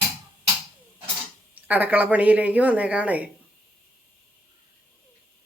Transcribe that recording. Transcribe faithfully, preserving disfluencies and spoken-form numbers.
അടക്കള പണിയിലേക്ക് വന്നേക്കാണേ.